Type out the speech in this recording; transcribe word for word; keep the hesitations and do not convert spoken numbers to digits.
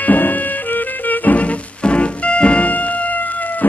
(no speech)